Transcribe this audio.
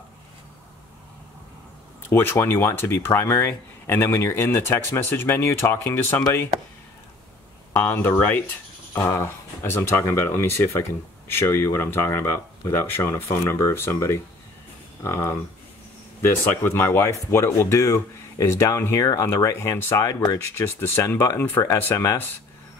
Which one you want to be primary. And then when you're in the text message menu talking to somebody, on the right, as I'm talking about it, let me see if I can show you what I'm talking about without showing a phone number of somebody. This, like with my wife, what it will do is down here on the right hand side where it's just the send button for SMS,